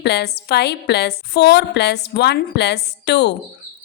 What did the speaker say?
+ 5 + 4 + 1 + 2.